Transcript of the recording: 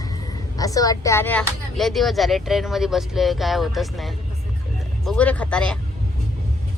असं वाटतं. आणि लय दिवस झाले ट्रेन मध्ये बसलोय, काय होतच नाही. बघू रे खताऱ्या.